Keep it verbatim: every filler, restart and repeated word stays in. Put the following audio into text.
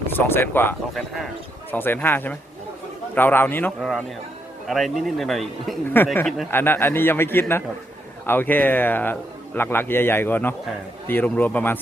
สองแสนกว่า สองแสนห้า สองแสนห้าใช่ไหมราวๆนี้เนาะ ราวๆนี้ครับ อะไรนิดๆหน่อยๆไม่ได้คิดนะ อันนั้นอันนี้ยังไม่คิดนะ ครับ เอาแค่หลักๆ ใหญ่ๆก่อนเนาะ ใช่ ตีรวมๆประมาณ